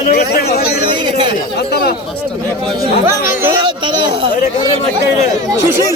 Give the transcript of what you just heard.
সুশীল।